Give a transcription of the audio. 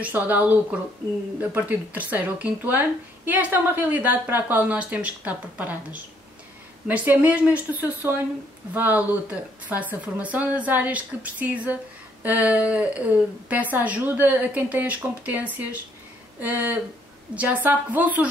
Só dá lucro a partir do terceiro ou quinto ano, e esta é uma realidade para a qual nós temos que estar preparadas. Mas se é mesmo este o seu sonho, vá à luta, faça a formação nas áreas que precisa, peça ajuda a quem tem as competências, já sabe que vão surgir.